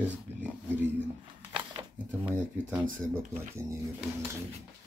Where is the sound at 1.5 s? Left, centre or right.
Right.